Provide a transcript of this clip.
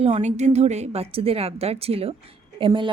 অনেক দিন ধরে বাচ্চাদের আবদার ছিল এমএল।